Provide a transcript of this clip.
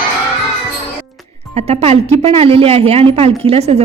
आता पालखी पण आलेली आहे आणि पालखीला.